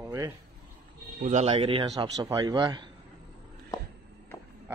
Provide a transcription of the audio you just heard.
पूजा लग रही है साफ सफाई में।